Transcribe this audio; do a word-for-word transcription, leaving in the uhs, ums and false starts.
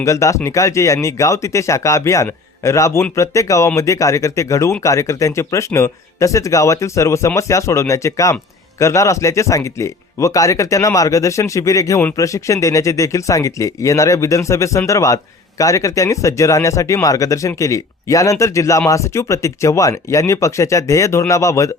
मंगलदास निकाळजे यांनी गाव तिथे शाखा अभियान राबवून प्रत्येक गावामध्ये कार्यकर्ते घडवून कार्यकर्त्यांचे प्रश्न तसेच गावातील सर्व समस्या सोडवण्याचे काम करणार असल्याचे सांगितले व कार्यकर्त्यांना मार्गदर्शन शिबिरे घेऊन प्रशिक्षण देण्याचे देखील सांगितले. येणाऱ्या विधानसभेसंदर्भात कार्यकर्त्यांनी सज्ज राहण्यासाठी मार्गदर्शन केले. यानंतर जिल्हा महासचिव प्रतीक चव्हाण यांनी पक्षाच्या ध्येय धोरणाबाबत.